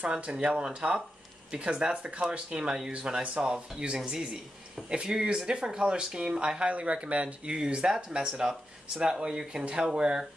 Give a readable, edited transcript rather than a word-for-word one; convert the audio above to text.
Front and yellow on top, because that's the color scheme I use when I solve using ZeeZee. If you use a different color scheme, I highly recommend you use that to mess it up, so that way you can tell where